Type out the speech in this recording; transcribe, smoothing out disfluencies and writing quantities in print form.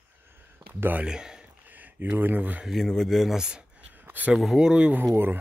Далі. І він веде нас все вгору і вгору.